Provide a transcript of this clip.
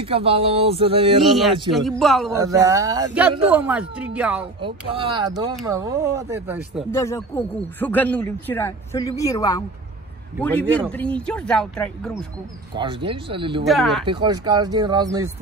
Баловался, наверное, ночью. Нет, Я не баловался. Да, я дома стрелял. Опа, дома, вот это что. Даже куку шуганули вчера, что револьвер вам. Оливер принесешь завтра игрушку? Каждый день, что ли, револьвер? Да. Ты хочешь каждый день разные.